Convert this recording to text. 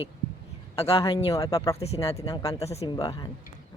Agahan nyo at papraktisin natin ang kanta sa simbahan.